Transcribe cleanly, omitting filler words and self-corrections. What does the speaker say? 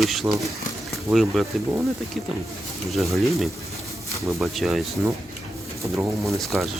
Вийшло вибрати, бо вони такі там вже галімі, вибачаюсь, ну, по-другому не скажеш.